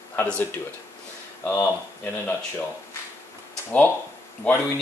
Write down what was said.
How does it do it? In a nutshell. Well, why do we